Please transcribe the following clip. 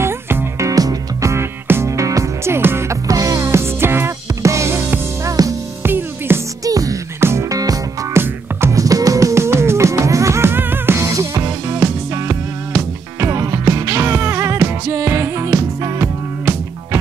Take a fast tap dance, our feet'll be steaming. Ooh, hijinks, gonna hijinks.